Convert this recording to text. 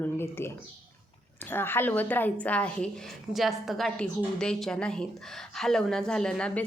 घेते. हलवत राहायचं आहे, जास्त गाठी होऊ द्यायच्या नाहीत. हलवणं झालं ना.